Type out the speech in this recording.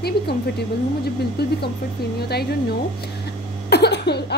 भी कंफर्टेबल हूँ, मुझे बिल्कुल भी कंफर्ट फील नहीं होता। I don't know.